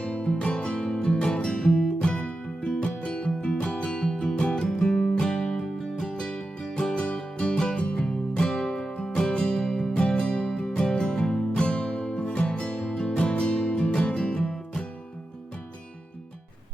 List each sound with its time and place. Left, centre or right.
0.0 s music: left